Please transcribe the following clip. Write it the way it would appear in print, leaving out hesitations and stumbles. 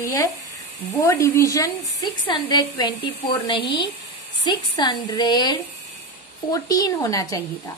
है वो डिवीजन 624 नहीं 614 होना चाहिए था।